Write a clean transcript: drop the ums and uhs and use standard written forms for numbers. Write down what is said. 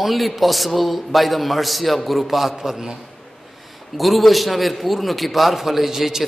Only possible by the mercy of Guru Pad Padma. গুরু বৈষ্ণবের পূর্ণ কৃপার ফলে যে।